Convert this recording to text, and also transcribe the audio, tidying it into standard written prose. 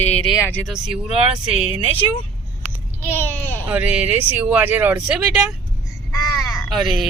રે, આજે તો શિવ રડશે ને શિવ? અરે રે, શિવ આજે રડશે બેટા. અરે.